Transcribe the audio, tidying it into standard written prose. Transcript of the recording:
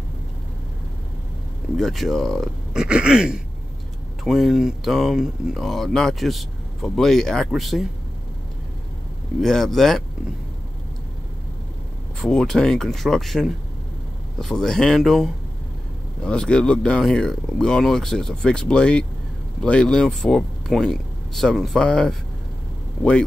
You got your twin thumb notches for blade accuracy. You have that. Full tang construction. That's for the handle. Now let's get a look down here. We all know it says a fixed blade. Blade length 4.75. Weight